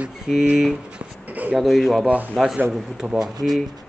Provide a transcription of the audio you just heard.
He, 야, 너 이리 와봐. not이랑 좀 붙어봐. He.